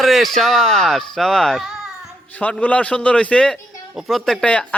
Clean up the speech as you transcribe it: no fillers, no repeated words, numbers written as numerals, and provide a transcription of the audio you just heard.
আরে সাবাস সাবাস, শটগুলো সুন্দর হয়েছে ও প্রত্যেকটাই।